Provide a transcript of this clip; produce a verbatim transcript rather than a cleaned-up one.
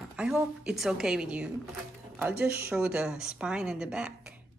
I hope it's okay with you. I'll just show the spine and the back.